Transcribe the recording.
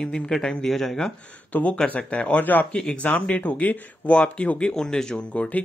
दिन का टाइम दिया जाएगा, तो वो कर सकता है। और जो आपकी एग्जाम डेट होगी वो आपकी होगी 19 जून को, ठीक।